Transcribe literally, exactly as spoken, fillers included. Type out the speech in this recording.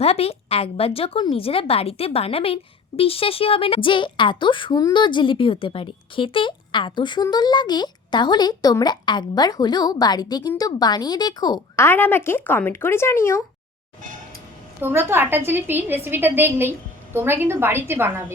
ভাবে একবার যখন নিজেরা বাড়িতে বানাবেন, বিশ্বাসই হবে না যে এত সুন্দর জিলিপি হতে পারে, খেতে এত সুন্দর লাগে। তাহলে তোমরা একবার হলেও বাড়িতে কিন্তু বানিয়ে দেখো আর আমাকে কমেন্ট করে জানিও। তোমরা তো আটার জিলিপির রেসিপিটা দেখলেই, তোমরা কিন্তু বাড়িতে বানাবে।